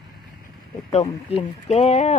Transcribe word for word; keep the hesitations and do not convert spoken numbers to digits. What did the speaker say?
ไปต้มจิ้มแจ่ว